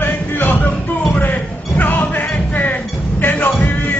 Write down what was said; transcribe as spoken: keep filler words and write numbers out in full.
veintidós de octubre, no dejen que nos dividan.